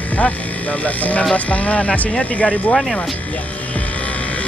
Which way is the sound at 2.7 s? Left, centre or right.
Centre.